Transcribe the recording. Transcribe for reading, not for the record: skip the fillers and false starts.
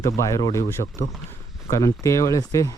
तर by road येऊ शकतो, कारण त्यावेळेस ते.